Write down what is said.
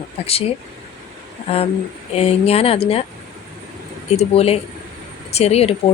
പക്ഷേ ഞാനതിനെ ഇതുപോലെ ചെറിയൊരു.